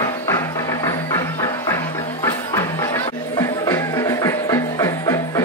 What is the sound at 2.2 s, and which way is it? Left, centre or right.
Music, centre.